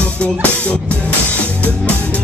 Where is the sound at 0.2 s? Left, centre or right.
Left.